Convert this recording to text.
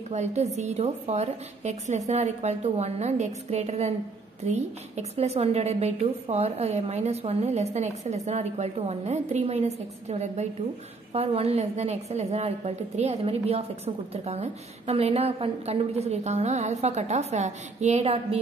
Equal to 0 for x less than or equal to 1 and x greater than 3, x plus 1 divided by 2 for minus 1 less than x less than or equal to 1, 3 minus x divided by 2 for 1 less than x less than or equal to 3. அதே மாதிரி b of x கொடுத்துருக்காங்க. நம்மள என்ன கண்டுபிடிக்க சொல்லியிருக்காங்கன்னா, alpha cut of a dot b.